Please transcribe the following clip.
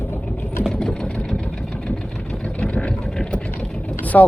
Sağ.